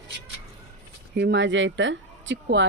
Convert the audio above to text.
ही माझ्या इथं चिक्कू.